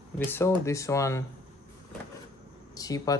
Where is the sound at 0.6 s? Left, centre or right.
Centre.